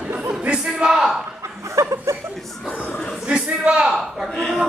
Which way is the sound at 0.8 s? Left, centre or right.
Right.